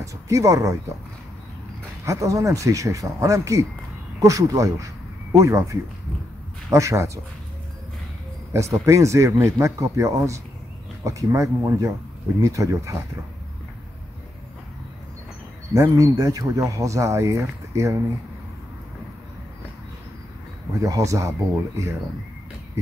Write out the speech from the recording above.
Ki van rajta? Hát azon nem Széchenyi István, hanem ki? Kossuth Lajos. Úgy van, fiú. Na, srácok, ezt a pénzérmét megkapja az, aki megmondja, hogy mit hagyott hátra. Nem mindegy, hogy a hazáért élni, vagy a hazából élni.